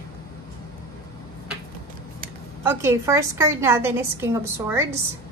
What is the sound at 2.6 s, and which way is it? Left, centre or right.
A woman's voice, centre.